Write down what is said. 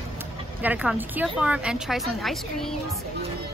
Gotta come to Kyo Farm and try some ice creams.